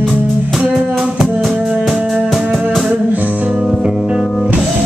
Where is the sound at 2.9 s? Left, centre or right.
Right.